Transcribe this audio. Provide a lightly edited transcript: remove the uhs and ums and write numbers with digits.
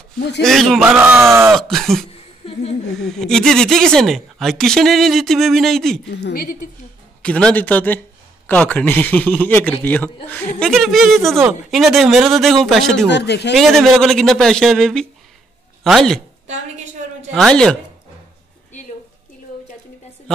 ईद मुबारक। ईदी दित्ती किसे ने? आई किसे ने नहीं दित्ती बेबी ने ईदी। मैं दित्ती थी। कितना दित्ता ते? कक्ख नहीं, 1 रपेआ। 1 रपेआ दित्ता तो। इ'यां देख, मेरा तो देखो पैसे दियो। इ'यां देख, मेरे कोल किन्ना पैसा है बेबी। हाँ ले। हाँ ले। ये लो, ये लो, चाचू ने पैसे।